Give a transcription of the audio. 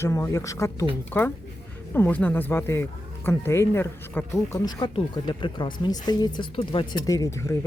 Як шкатулка, ну, можна назвати контейнер, шкатулка, ну, шкатулка для прикрас, мені здається, 129 гривень.